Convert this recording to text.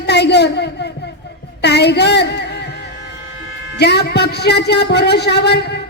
Tiger, tiger ज्या पक्षाच्या भरोशावर.